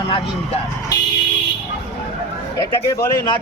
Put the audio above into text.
নাগিন গাছ, এটাকে বলে।